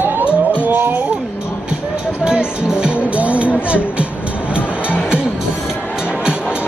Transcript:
Wow.